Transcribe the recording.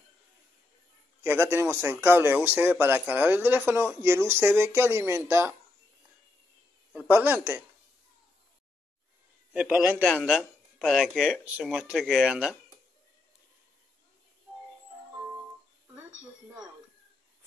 Que acá tenemos el cable USB para cargar el teléfono y el USB que alimenta el parlante. El parlante anda para que se muestre que anda.